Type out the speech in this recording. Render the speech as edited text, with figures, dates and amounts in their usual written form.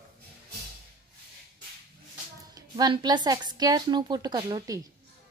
1 plus x square نوں پٹ کر لو t۔